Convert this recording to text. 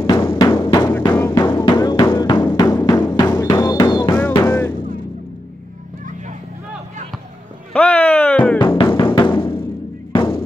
Hey!